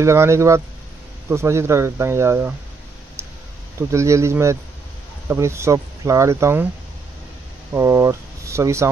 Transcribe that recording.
लगाने के बाद तो उसमें अच्छी तरह टंग जाएगा। तो जल्दी जल्दी मैं अपनी शॉप लगा लेता हूँ और सभी सामान।